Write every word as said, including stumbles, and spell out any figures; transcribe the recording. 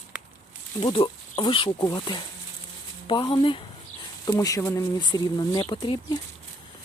Буду вишукувати пагони, тому що вони мені все рівно не потрібні.